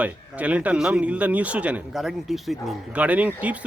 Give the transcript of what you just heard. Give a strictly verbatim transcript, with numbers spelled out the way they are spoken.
চ্যানেলটার নাম নীলদা নিজস্ব channel, Gardening tips with Neel. Gardening tips.